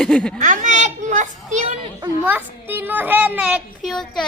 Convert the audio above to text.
આમાં એક મસ્તીનો છે ને એક ફ્યુચર.